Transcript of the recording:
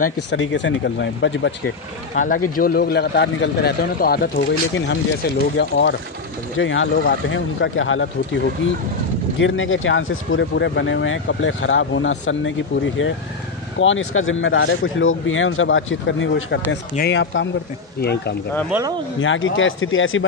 किस तरीके से निकल रहे हैं बच बच के। हालांकि जो लोग लगातार निकलते रहते हैं उन्हें तो आदत हो गई, लेकिन हम जैसे लोग या और जो यहाँ लोग आते हैं उनका क्या हालत होती होगी। गिरने के चांसेस पूरे पूरे बने हुए हैं, कपड़े ख़राब होना, सन्ने की पूरी है। कौन इसका जिम्मेदार है? कुछ लोग भी हैं, उनसे बातचीत करने की कोशिश करते हैं। यहीं आप काम करते हैं? यहीं काम करते हैं। बोलो। यहाँ की क्या स्थिति ऐसी?